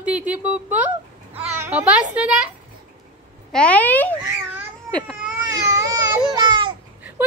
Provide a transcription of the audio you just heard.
Didi Bobo. O, basta na. Hey!